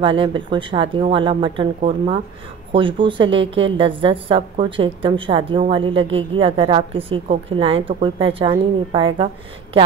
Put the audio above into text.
वाले हैं बिल्कुल शादियों वाला मटन कोरमा। खुशबू से लेके लज्जत सब कुछ एकदम शादियों वाली लगेगी। अगर आप किसी को खिलाएं तो कोई पहचान ही नहीं पाएगा कि।